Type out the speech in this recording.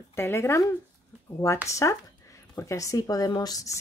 Telegram, WhatsApp, porque así podemos